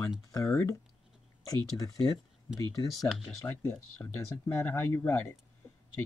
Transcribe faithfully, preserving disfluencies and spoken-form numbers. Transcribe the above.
One third, a to the fifth, b to the seventh, just like this. So it doesn't matter how you write it. So you